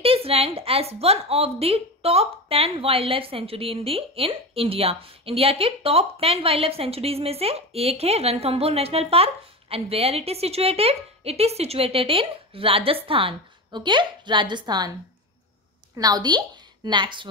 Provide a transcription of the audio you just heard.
It is ranked as one of the top 10 wildlife sanctuary in India. India के top 10 wildlife sanctuaries में से एक है Ranthambore National Park. And where it is situated? It is situated in Rajasthan. Okay, Rajasthan. Now the next